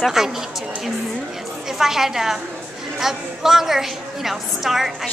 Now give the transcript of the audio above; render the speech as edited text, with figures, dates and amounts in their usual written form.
I need to, yes. Yes. If I had a longer, start, I